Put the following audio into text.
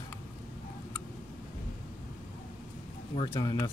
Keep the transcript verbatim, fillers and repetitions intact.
Worked on enough.